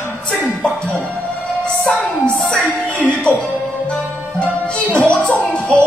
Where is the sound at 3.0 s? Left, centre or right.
Left.